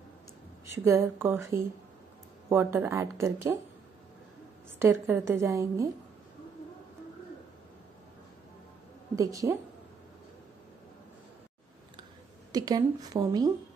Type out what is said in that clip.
Sugar, coffee, water add करके stir करते जाएंगे। देखिए, thick and foaming.